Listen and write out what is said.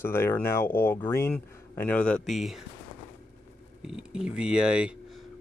So they are now all green. I know that the EVA